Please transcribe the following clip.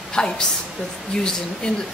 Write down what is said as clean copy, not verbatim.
Pipes that's used in